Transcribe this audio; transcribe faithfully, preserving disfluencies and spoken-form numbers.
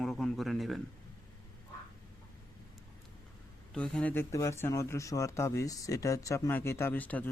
সংরক্ষণ করে নেবেন। তো এখানে দেখতে পাচ্ছেন অদৃশ্য হওয়ার তাবিজ। এটা হচ্ছে আপনাকে এই তাবিজটা।